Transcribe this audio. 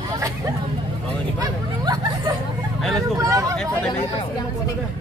Bangun di mana? Ayo let's go. Fotoin aja.